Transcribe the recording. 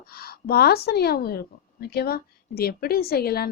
வாசனையாகவும் இருக்கும். ஓகேவா? இது எப்படி செய்யலாம்னு.